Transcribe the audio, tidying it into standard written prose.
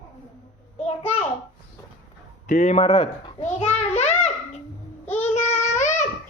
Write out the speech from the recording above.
हे काय? ते इमारत. इनामत, इनामत.